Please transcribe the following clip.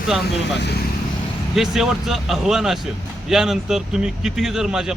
आंदोलन असेल, हे शेवटचं आव्हान असेल. यानंतर तुम्ही कितीही जर माझ्या